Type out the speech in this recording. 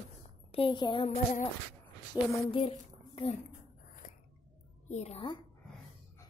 ठीक है, हमारा ये मंदिर घर ये रहा।